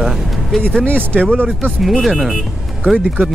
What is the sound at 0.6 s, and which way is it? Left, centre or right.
Speech, centre.